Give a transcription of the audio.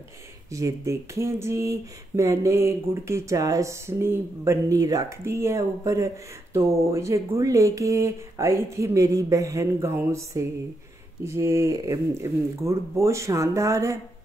ये देखें जी, मैंने गुड़ की चाशनी बननी रख दी है ऊपर। तो ये गुड़ लेके आई थी मेरी बहन गांव से। ये गुड़ बहुत शानदार है।